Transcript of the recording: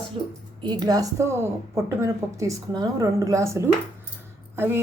ఈ గ్లాస్తో పొట్టు మినపప్పు తీసుకున్నాను, 2 గ్లాసులు. అవి.